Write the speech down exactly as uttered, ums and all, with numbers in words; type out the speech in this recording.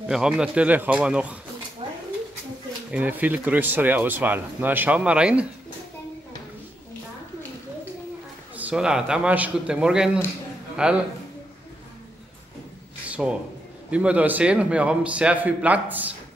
Wir haben natürlich aber noch eine viel größere Auswahl. Na, schauen wir rein. So, na, Damasch, guten Morgen. Hallo. So, wie wir da sehen, wir haben sehr viel Platz.